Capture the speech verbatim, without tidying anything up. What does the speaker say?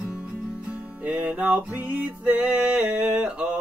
And I'll be there.